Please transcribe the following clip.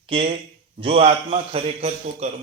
કે જો આત્મા ખરેખર તો કર્મ.